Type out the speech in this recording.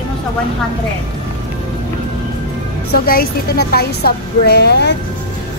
Mo sa 100. So guys, dito na tayo sa bread.